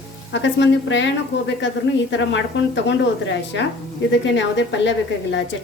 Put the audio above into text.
ಅಕಸ್ಮಾತ್ ನೀವು ಪ್ರಯಾಣಕ್ಕೆ ಹೋಗ್ಬೇಕಾದ್ರೂ ಈ ಥರ ಮಾಡ್ಕೊಂಡು ತೊಗೊಂಡು ಹೋದ್ರೆ ಆಶಾ, ಇದಕ್ಕೇನು ಯಾವುದೇ ಪಲ್ಯ ಬೇಕಾಗಿಲ್ಲ.